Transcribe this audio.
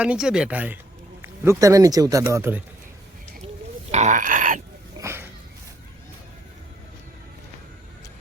નીચે બેઠા હે. રૂક, તને નીચે ઉતાર દવા તો.